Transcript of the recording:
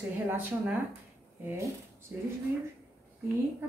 Relacionar seres vivos e a